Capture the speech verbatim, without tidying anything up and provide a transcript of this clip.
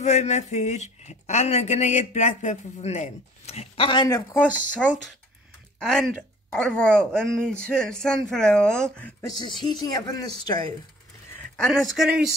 My food, and I'm gonna get black pepper from them, and of course salt and olive oil, I mean sunflower oil, which is heating up on the stove, and it's gonna be.